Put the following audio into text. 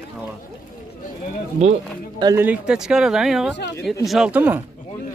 Bu 50'likte çıkar ya. 76 mı?